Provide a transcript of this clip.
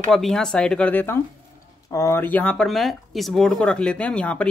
को अभी यहाँ साइड कर देता हूँ और यहाँ पर मैं इस बोर्ड को रख लेते हैं हम यहाँ पर।